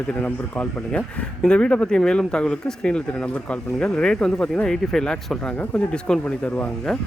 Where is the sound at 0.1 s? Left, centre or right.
Left.